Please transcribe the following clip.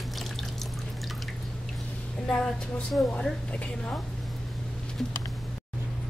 And now that's most of the water that came out.